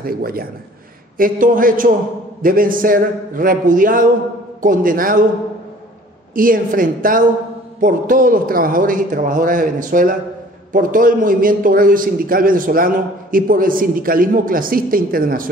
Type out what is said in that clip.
De Guayana. Estos hechos deben ser repudiados, condenados y enfrentados por todos los trabajadores y trabajadoras de Venezuela, por todo el movimiento obrero y sindical venezolano y por el sindicalismo clasista internacional.